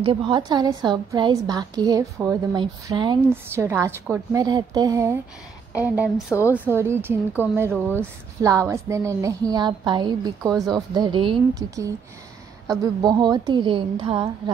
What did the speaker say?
आगे बहुत सारे सरप्राइज़ बाकी है for the my friends जो राजकोट में रहते हैं। And I am so sorry जिनको मैं रोज़ फ्लावर्स देने नहीं आ पाई because of the rain, क्योंकि अभी बहुत ही रेन था।